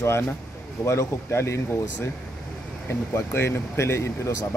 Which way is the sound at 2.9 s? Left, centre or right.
Left.